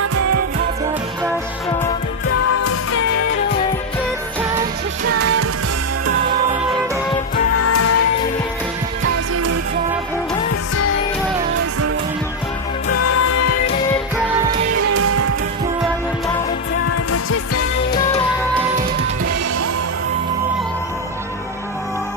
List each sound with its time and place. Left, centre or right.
0.0 s music: right
2.5 s music: left
5.0 s music: right
7.6 s music: left
9.0 s music: right
12.9 s music: left
14.8 s music: right
16.9 s music: left